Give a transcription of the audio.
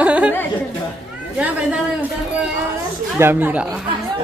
Ya mira.